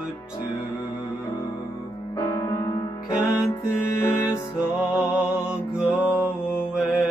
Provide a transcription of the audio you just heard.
Do. Can't this all go away?